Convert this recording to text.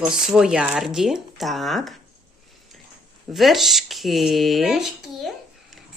Своярді, так. Вершки. Вершки.